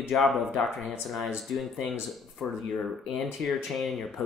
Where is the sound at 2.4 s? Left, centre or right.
Centre.